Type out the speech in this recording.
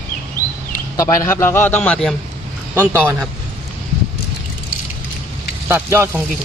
ต่อไปนะครับเราก็ต้องมาเตรียมต้นตอนครับ ตัดยอดของกิ่ง